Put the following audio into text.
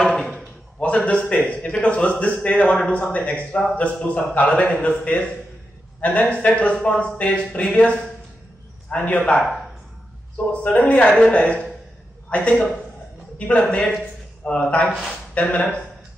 Me. Was it this page? If it was this page, I want to do something extra, just do some coloring in this page, and then set response page previous, and you're back. So suddenly I realized, I think people have made, thanks, 10 minutes.